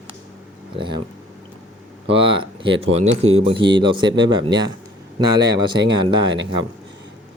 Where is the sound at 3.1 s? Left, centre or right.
Right.